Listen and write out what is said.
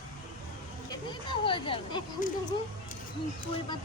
এতেই তো হয়ে যাবে। এখান থেকে।